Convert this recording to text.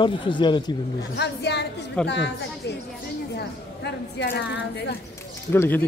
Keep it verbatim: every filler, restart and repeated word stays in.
Her ziyaretî bin bêjin. Her ziyaretî. Gelek.